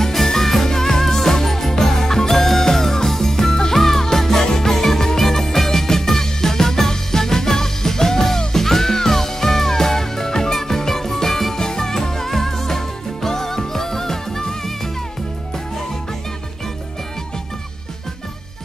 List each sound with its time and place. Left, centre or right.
0.0 s music: centre
11.5 s music: left